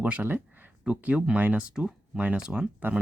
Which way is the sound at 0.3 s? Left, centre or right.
Right.